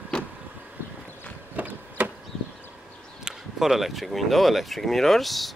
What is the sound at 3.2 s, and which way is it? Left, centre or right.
Speech, centre.